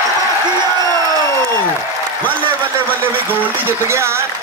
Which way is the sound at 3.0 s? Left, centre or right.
Right.